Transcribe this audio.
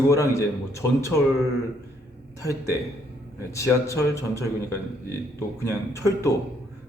그거랑 이제 뭐 전철 탈 때, 지하철, 전철, 그러니까 또 그냥 철도.